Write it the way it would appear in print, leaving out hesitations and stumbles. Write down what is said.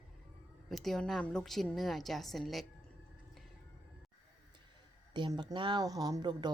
ก๋วยเตี๋ยวน้ำลูกชิ้นเนื้อจ้ะเส้นเล็ก เตรียมบักนาวหอมลูกโดด